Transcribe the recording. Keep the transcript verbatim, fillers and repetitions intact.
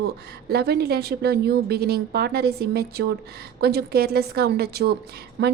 Love and రిలేషన్షిప్లో new beginning. Partner is immatured, కొంచెం కేర్లెస్గా ఉండొచ్చు. మనీ.